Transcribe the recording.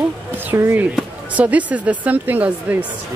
3. So this is the same thing as this.